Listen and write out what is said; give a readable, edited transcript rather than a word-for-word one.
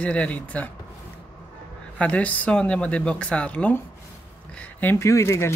Si realizza. Adesso andiamo a deboxarlo e in più i regali.